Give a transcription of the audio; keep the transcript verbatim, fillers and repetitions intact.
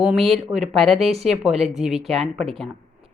ഭൂമിയിൽ ഒരു പരദേശിയെ പോലെ ജീവിക്കാൻ പഠിക്കണം.